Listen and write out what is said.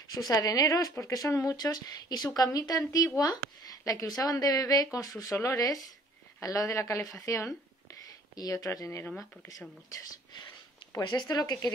Sus areneros, porque son muchos, y su camita antigua, la que usaban de bebé con sus olores, al lado de la calefacción, y otro arenero más porque son muchos. Pues esto es lo que quería.